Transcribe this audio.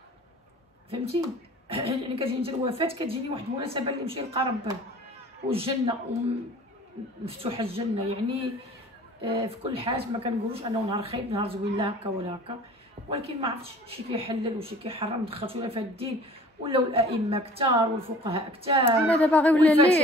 فهمتي؟ يعني كتجيني الوفاة كتجيني واحد المناسبة اللي يمشي يلقى ربه والجنة مفتوحة الجنة. يعني في كل حاجة ما كنقولوش انه نهار خايب نهار زوين، لا هكا ولا هكا، ولكن ما عرفتش شي كيحلل وشي كيحرم. دخلتونا في الدين ولاو الأئمة كثار والفقهاء كثار. لا دابا غير ولا.